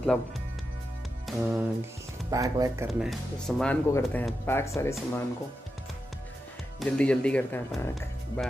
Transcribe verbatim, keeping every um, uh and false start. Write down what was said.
मतलब पैक वैक करना है, तो सामान को करते हैं पैक, सारे सामान को जल्दी जल्दी करते हैं पैक। बाय।